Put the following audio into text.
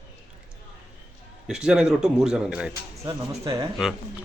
ಎಷ್ಟು ಜನ ಇದ್ರು ಒಟ್ಟು? ಮೂರು ಜನ. ಏನಾಯ್ತು? ಸರ್, ನಮಸ್ತೆ.